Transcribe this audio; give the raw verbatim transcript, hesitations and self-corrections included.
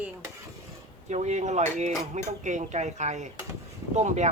เจียวเองอร่อยเองไม่ต้องเกรงใจใคร ต้มแบบ